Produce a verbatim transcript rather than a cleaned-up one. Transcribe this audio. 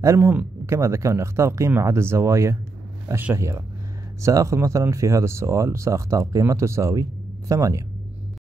المهم كما ذكرنا اختار قيمة عدد الزوايا الشهيرة. سأخذ مثلا في هذا السؤال سأختار قيمة تساوي ثمانية.